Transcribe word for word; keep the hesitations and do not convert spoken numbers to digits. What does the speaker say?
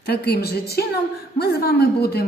Таким же чином ми з вами будемо.